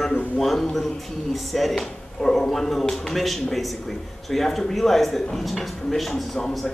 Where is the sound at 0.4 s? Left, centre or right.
Centre.